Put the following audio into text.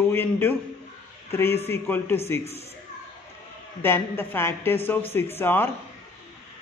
2 into 3 is equal to 6. Then the factors of 6 are